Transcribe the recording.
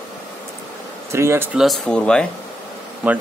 3x plus 4y.